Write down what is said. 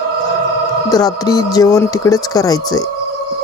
रात्री जेवण तिकडेच करायचं आहे.